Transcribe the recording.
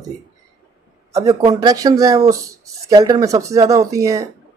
अब जो कॉन्ट्रैक्शंस हैं वो स्केलेटन में सबसे ज़्यादा होती हैं।